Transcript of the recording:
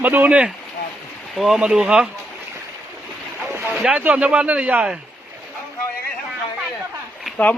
มาดูนี่ โอ้ มาดูเขา ยายท่วมจักวันแล้วนี่ยาย 3